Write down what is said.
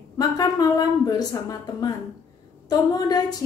Makan malam bersama teman. Tomodachi.